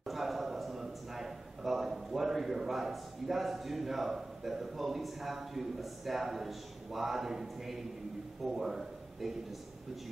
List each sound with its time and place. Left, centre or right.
0.0 s a man's voice: centre